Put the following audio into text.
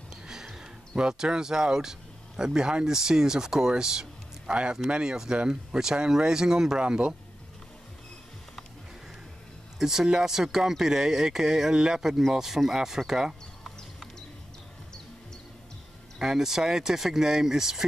Well, it turns out that behind the scenes, of course, I have many of them, which I am raising on bramble. It's a Lasiocampidae, aka a leopard moth from Africa. And the scientific name is